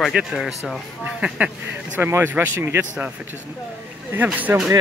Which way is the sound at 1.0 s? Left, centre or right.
Centre.